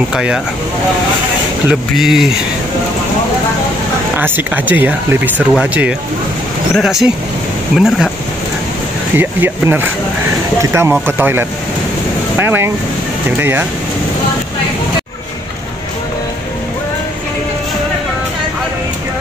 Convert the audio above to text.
Kayak lebih asik aja ya, lebih seru aja ya. Bener gak sih? Bener gak? Iya, bener. Kita mau ke toilet. Teleng. Ya udah ya.